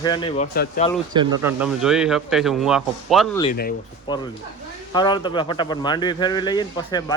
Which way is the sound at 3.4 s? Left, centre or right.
Left.